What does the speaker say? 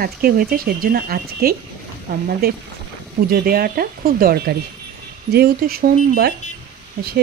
আজকে হয়েছে, সেজন্য আজকেই আমাদের পুজো দেওয়াটা খুব দরকারি। যেহেতু সোমবার।